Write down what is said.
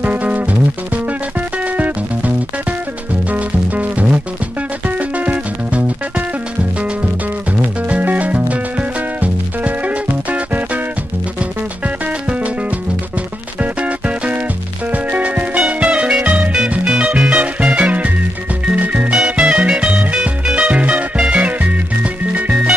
(no speech)